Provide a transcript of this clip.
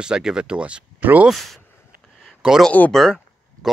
That give it to us. Proof? Go to Uber.